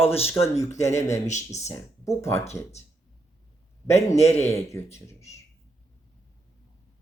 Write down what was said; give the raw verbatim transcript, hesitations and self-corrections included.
Alışkan yüklenememiş ise bu paket beni nereye götürür?